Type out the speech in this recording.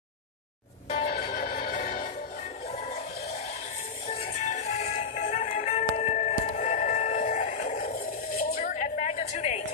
Odor at magnitude 8.